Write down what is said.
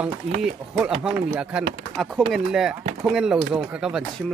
I holh a hmangmi ah khan a khongen le khongen lo zong kha ka van chim.